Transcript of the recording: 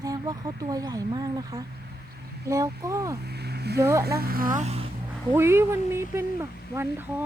ดงว่าเขาตัวใหญ่มากนะคะ แล้วก็เยอะนะคะ หุยวันนี้เป็นแบบวันทอง